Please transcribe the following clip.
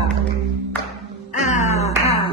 Ah, ah.